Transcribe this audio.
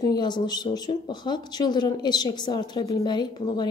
Yazılış soruşur. Baxaq, children S şəkilçisi artıra bilmərik. Bunu.